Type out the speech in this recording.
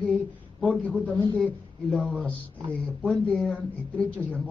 Porque justamente los puentes eran estrechos y angostos.